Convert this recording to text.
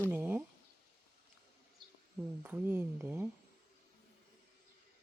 네. 무늬인데.